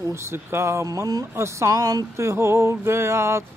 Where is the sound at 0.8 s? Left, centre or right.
Right.